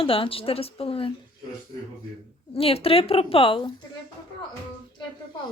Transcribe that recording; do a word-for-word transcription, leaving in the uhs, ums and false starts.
Ну да, чотири з половиною. Через три години. Ні, в три пропало. Три пропало, в три пропало.